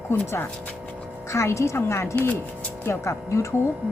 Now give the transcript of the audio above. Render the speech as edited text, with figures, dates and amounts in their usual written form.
คุณจะ ใครที่ทำงานที่เกี่ยวกับ YouTube